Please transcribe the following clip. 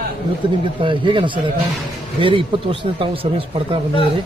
ಇವತ್ತು ನಿಮಗೆ ಹೇಗೆ ಅನಿಸ್ತದೆ? ಬೇರೆ 20 ವರ್ಷದಿಂದ ತಾವು ಸರ್ವಿಸ್ ಪಡ್ತಾ ಬಂದಿದ್ದೀರಿ.